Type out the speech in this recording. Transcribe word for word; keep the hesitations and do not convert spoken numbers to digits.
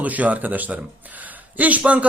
Oluşuyor arkadaşlarım. İş Bankası.